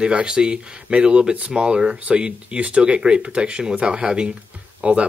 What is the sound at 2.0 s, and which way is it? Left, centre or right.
Speech, right.